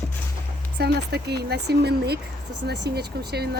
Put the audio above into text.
Це в нас такий насіменник, з насіннячком ще він.